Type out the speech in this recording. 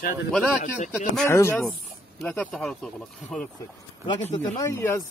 ولكن تتميز، لا تفتح ولا تغلق ولا تسكر، لكن تتميز.